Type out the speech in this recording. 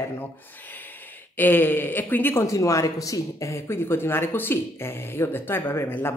E quindi continuare così, Io ho detto, vabbè, ma il lavoro.